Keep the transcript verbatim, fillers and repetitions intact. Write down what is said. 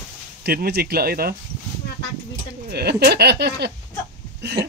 Duitmu ciglok itu. Mata duiten.